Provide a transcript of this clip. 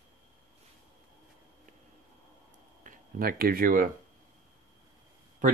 And that gives you a pretty